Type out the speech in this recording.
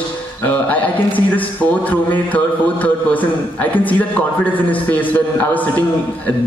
I can see this fourth row mein, third, fourth, third person. I can see that confidence in his face when I was sitting.